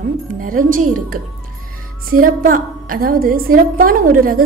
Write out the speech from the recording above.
நிறைஞ்சு இருக்கு. சிறப்பாக, அதாவது சிறப்பான ஒரு.